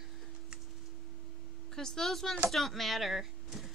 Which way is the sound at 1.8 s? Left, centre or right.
Centre.